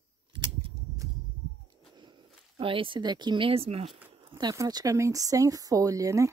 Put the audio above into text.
Ó, esse daqui mesmo, tá praticamente sem folha, né?